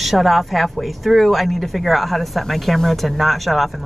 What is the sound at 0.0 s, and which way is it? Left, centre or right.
Speech, centre.